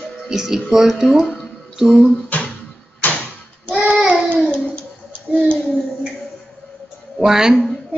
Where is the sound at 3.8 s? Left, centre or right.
Right.